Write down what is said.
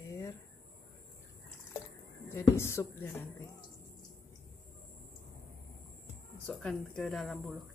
Air. Jadi sup dia nanti. Masukkan ke dalam buluh.